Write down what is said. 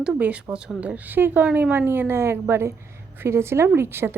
বেশ পছন্দের, সেই কারণেই মানিয়ে নেয় একবারে। ফিরেছিলাম রিক্সাতে।